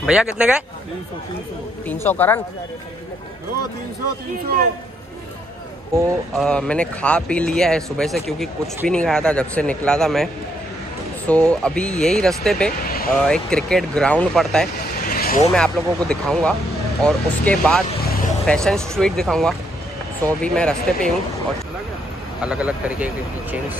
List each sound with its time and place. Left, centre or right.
0.0 s speech: centre
1.9 s speech: centre
5.9 s speech: centre
15.0 s vehicle: left
15.5 s speech: centre
22.4 s speech: centre